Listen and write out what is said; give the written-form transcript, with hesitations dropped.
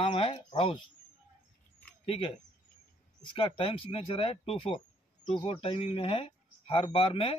नाम है राउज, ठीक है। इसका टाइम सिग्नेचर है 24 24 टाइमिंग में है। हर बार में।